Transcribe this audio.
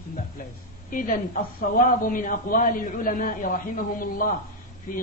In that place. إذن الصواب من أقوال العلماء رحمهم الله في.